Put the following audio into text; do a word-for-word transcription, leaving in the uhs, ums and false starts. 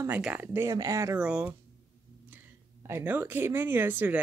My goddamn Adderall. I know it came in yesterday.